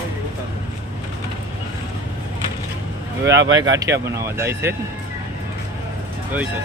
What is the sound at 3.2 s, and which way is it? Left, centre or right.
Speech, right.